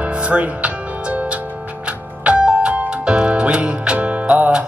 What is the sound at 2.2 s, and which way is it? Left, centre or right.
Music, right.